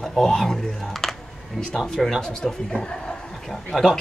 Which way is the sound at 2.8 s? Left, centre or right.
Centre.